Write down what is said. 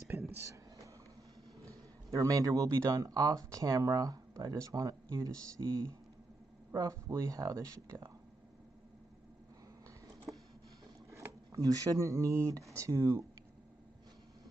Pins. The remainder will be done off camera, but I just want you to see roughly how this should go. You shouldn't need to